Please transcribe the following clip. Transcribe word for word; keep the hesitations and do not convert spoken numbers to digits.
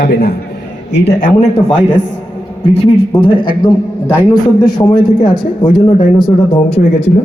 যাবে না। এটা এমন একটা ভাইরাস, পৃথিবীর বোধহয় একদম ডাইনোসরদের সময় থেকে আছে, ওই জন্য ডাইনোসররা ধ্বংস হয়ে গেছিল।